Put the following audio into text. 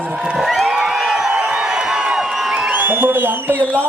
இருக்கின்றோம். உங்களுடைய அன்பை எல்லாம்.